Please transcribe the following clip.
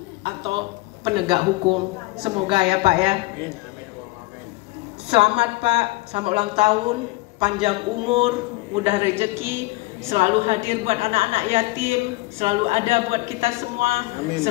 Atau penegak hukum. Semoga ya Pak ya. Selamat Pak, selamat ulang tahun, panjang umur, mudah rejeki, selalu hadir buat anak-anak yatim, selalu ada buat kita semua.